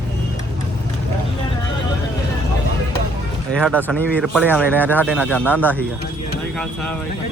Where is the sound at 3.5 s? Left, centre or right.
Centre.